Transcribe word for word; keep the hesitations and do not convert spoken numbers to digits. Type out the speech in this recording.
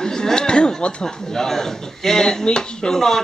What the? Cái lúc nó.